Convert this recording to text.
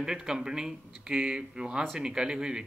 Generate company की वहाँ से निकाली हुई।